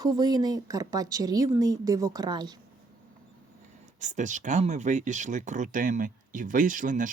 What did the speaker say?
Верховини, Карпат чарівний дивокрай. Стежками ви ішли крутими і вийшли на.